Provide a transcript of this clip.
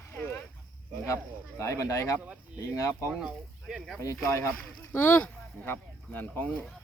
นี่ครับสายบันไดครับลิงนะครับของ พญจอยครับ อือ นี่ครับนั่นของ